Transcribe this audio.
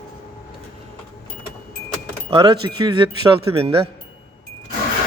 Araç 276 binde.